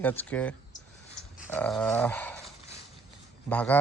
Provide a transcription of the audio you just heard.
আজকে বাঘা।